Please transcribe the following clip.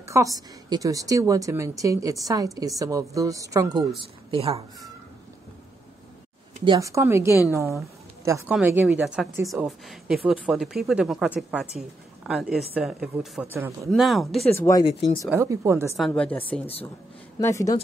Because it will still want to maintain its site in some of those strongholds they have. They have come again, no. They have come again with their tactics of a vote for the People Democratic Party and it's a vote for Tinubu. Now, this is why they think so. I hope people understand why they're saying so. Now, if you don't